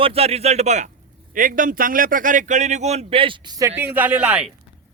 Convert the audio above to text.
Result बघा, एकदम चांगल्या प्रकारे कळी निघून बेस्ट सेटिंग झालेला आहे.